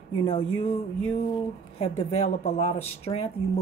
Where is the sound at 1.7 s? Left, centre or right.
Left.